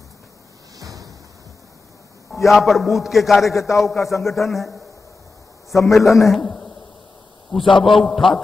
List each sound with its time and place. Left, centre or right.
0.7 s a sound: right
2.3 s a man's voice: centre
3.4 s a man's voice: left
4.1 s a man's voice: centre
5.7 s a man's voice: left
6.4 s a man's voice: centre